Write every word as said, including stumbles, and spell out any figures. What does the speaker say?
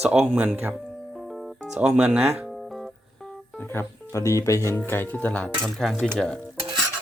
สะอ้อเมือนครับ สะอ้อเมือนนะ นะครับพอดีไปเห็นไก่ที่ตลาดค่อนข้างที่จะ